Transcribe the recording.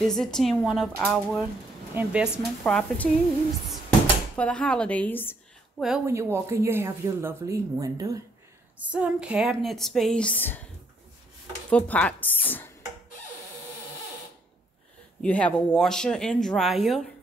Visiting one of our investment properties for the holidays. Well, when you walk in, you have your lovely window, some cabinet space for pots. You have a washer and dryer.